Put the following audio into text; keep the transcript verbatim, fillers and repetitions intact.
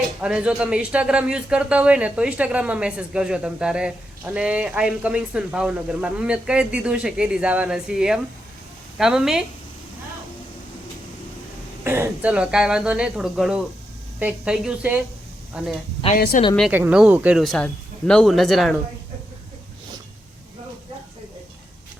અને જો તમે ઇન્સ્ટાગ્રામ યુઝ કરતા હોય ને તો ઇન્સ્ટાગ્રામમાં મેસેજ કરજો તમ તારે. અને I am coming soon Bhavnagar. મારા મમ્મીએ કહી જ દીધું છે કેદી જવાના છીએ એમ. કા મમ્મી? ચલો, કાંઈ વાંધો નહીં. થોડું ગળું પેક થઈ ગયું છે અને અહીંયા છે ને મેં કંઈક નવું કર્યું છે, નવું નજરાણું.